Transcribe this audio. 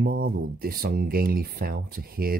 Marvelled this ungainly fowl to hear